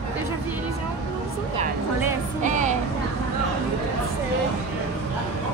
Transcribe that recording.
Eu já vi eles em alguns lugares. Rolê assim? É. Meu Deus do céu.